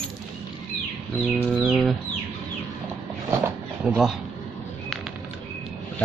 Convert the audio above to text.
Ano ba?